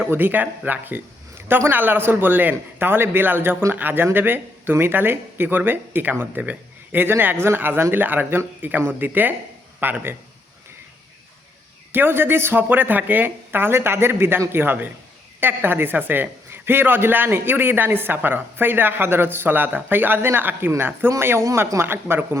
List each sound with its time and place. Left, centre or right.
0.1 s speech: right
11.9 s speech: right